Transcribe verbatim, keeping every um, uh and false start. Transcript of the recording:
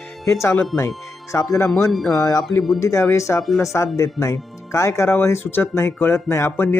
हे चालत नाही. आपल्याला मन, आपली बुद्धी त्यावेळेस आपल्याला साथ देत नाही. काय करावं हे सुचत नाही, कळत नाही. आपण.